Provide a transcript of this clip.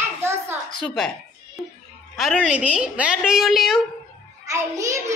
Dosa. Super. Arulnithi, where do you live? I live.